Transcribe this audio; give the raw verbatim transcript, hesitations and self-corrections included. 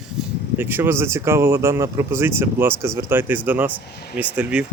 Якщо вас зацікавила дана пропозиція, будь ласка, звертайтесь до нас, місто Львів.